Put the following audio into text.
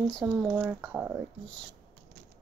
Some more cards.